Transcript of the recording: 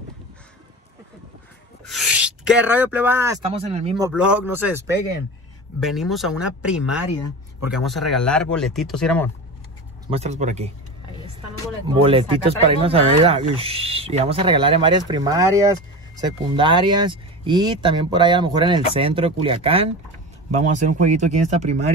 ¿Qué rollo, pleba? Estamos en el mismo blog, no se despeguen. Venimos a una primaria porque vamos a regalar boletitos, ¿sí, Ramón? Muéstralos por aquí. Ahí están los boletones. Boletitos para irnos a ver. Y vamos a regalar en varias primarias, secundarias y también por ahí a lo mejor en el centro de Culiacán. Vamos a hacer un jueguito aquí en esta primaria.